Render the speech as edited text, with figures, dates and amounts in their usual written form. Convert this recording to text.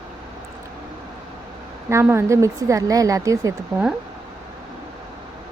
நாம் வந்து மிக்ஸி ஜாரில் எல்லாத்தையும் சேர்த்துப்போம்.